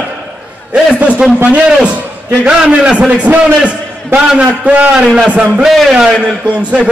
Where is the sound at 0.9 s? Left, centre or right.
Right.